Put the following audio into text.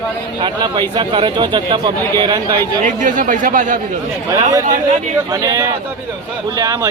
આટલા પૈસા ખર્ચવા છતાં પબ્લિક હેરાન થાય છે. એક દિવસના પૈસા પાછા આપી દો. બરાબર છે. અને ખુલ્લેઆમ.